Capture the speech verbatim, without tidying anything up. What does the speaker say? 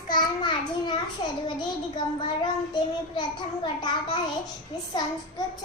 नमस्कार, माझे नाव शर्वरी दिगंबर रोमटे. मी प्रथम गटात आहे. मी संस्कृत.